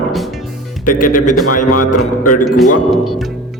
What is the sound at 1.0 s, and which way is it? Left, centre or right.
Speech, left.